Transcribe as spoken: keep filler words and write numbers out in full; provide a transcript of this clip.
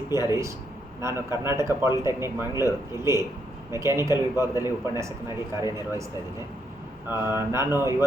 P Harish. ನಾನು Karnataka polytechnic Mangaluru ಇಲ್ಲಿ mechanical ವಿಭಾಗದಲ್ಲಿ ಉಪನ್ಯಾಸಕನಾಗಿ ಕಾರ್ಯನಿರ್ವಹಿಸ್ತಾ ಇದ್ದೀನಿ. ಆ, ನಾನು ಇವತ್ತು.